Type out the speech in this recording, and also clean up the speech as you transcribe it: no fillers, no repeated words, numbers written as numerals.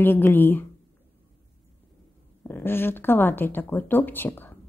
Легли. Жидковатый такой топчик.